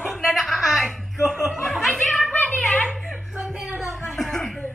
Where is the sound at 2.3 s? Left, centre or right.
Left.